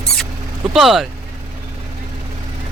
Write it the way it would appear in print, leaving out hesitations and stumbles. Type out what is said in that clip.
Rupal.